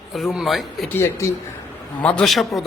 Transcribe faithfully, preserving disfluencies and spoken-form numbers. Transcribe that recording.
Room নয়, এটি একটি মাদ্রাসা প্রধান।